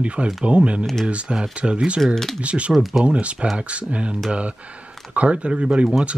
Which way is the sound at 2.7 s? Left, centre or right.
Centre.